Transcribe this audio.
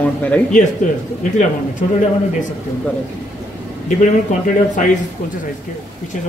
Amount में, right? Yes, तो little amount में, छोटे छोटे अमाउंट में दे सकते हो। Correct. Depending on quantity of size, कौन से साइज के फिशेज।